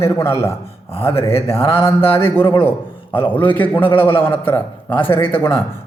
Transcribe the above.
ನಿರ್ಗುಣ ಅಲ್ಲ. ಆದರೆ ಜ್ಞಾನಾನಂದಾದಿ ಗುಣಗಳು ಅಲ್ಲ, ಅಲೌಕಿಕ ಗುಣಗಳವಲ್ಲ ಅವನ ಹತ್ರ, ನಾಶರಹಿತ ಗುಣ.